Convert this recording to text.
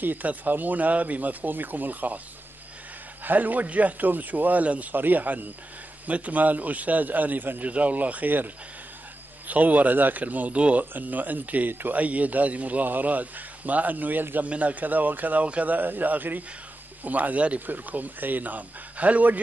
تفهمونها بمفهومكم الخاص. هل وجهتم سؤالا صريحا مثل ما الأستاذ آنفا جزاه الله خير صور ذاك الموضوع أنه أنت تؤيد هذه المظاهرات مع أنه يلزم منها كذا وكذا وكذا إلى آخره، ومع ذلك لكم أي نعم. هل